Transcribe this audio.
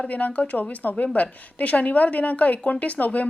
दिनांक 24 नोव्हेंबर ते शनिवार दिनांक 29 नोव्हेंबर.